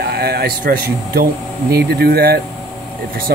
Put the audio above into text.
I stress you don't need to do that. If for some